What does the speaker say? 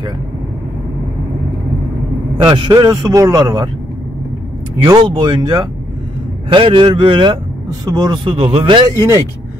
Ya şöyle su boruları var. Yol boyunca her yer böyle su borusu dolu ve inek.